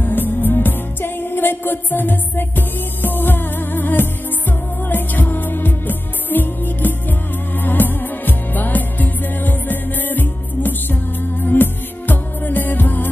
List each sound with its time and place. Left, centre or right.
0.0 s music: left